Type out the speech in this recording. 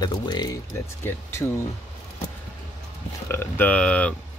Of the way, let's get to the